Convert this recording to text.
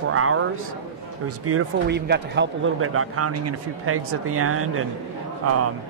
Hours. It was beautiful. We even got to help a little bit about pounding in a few pegs at the end, and